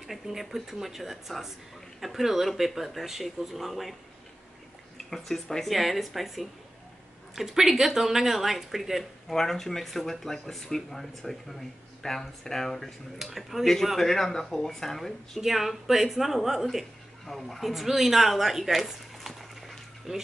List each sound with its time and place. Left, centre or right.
0.0 s speech: centre
4.9 s speech: centre
9.3 s speech: centre
13.2 s speech: centre
13.9 s speech: centre
17.3 s speech: centre